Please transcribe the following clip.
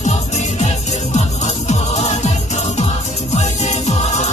Добрий вечір, пан господар дома, ой, нема.